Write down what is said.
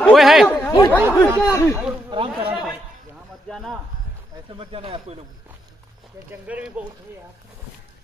ओए है। आराम से, आराम से। यहाँ मत जाना, ऐसे मत जाना यार कोई लोग। जंगल भी बहुत है यार।